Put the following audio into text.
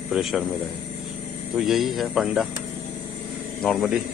Pressure में रहे। तो यही है फंडा नॉर्मली।